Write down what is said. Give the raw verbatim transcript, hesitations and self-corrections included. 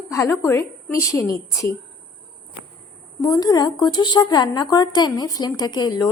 ভালো করে মিশিয়ে নিচ্ছি। বন্ধুরা, কচুর শাক রান্না করার টাইমে ফ্লেমটাকে লো।